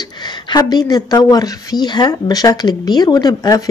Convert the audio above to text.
حابين نتطور فيها بشكل كبير ونبقى في.